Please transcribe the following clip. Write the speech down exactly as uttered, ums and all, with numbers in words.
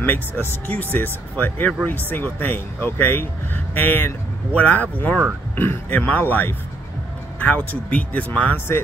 Makes excuses for every single thing, okay? And what I've learned in my life, how to beat this mindset.